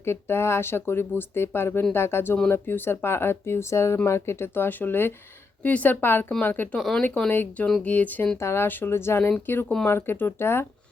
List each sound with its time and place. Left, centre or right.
0.0 s speech: left
6.7 s speech: centre
7.3 s speech: centre
8.4 s speech: left